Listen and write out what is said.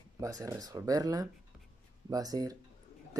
Va a ser resolverla, va a ser.